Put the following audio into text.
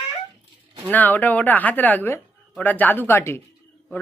না, ওটা ওটা হাতে রাখবে, ওটা জাদু কাঠি।